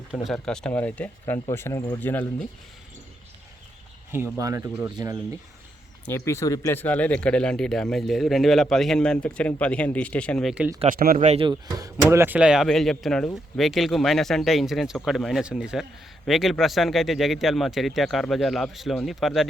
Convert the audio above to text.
చెప్తున్నా sir customer అయితే. Front position original ఉంది. ఇక బానట్ కూడా ఒరిజినల్ ఉంది. ఏ పీసు రిప్లేస్ కాలేదు, ఎక్కడ ఎలాంటి డ్యామేజ్ లేదు. 2015 manufacturing, 15 registration vehicle. Customer price 3,50,000 చెప్తున్నాడు. వెహికల్కు మైనస్ అంటే ఇన్సూరెన్స్ ఒక్కటి మైనస్ ఉంది సార్. వెహికల్ ప్రస్తుతానికైతే జగిత్యాల మా చరిత్ర కార్ బజార్ ఆఫీస్లో ఉంది. ఫర్దర్.